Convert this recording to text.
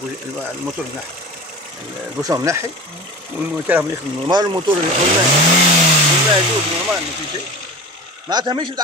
الموتور منحي، ال bouchon منحي، والكرهبة يخدم normal، ال moteur والماء يدور normal، ما في شيء. معناتها مش.